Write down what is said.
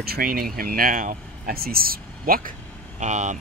Training him now as he walk.